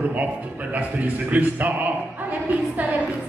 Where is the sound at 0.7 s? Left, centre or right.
Right.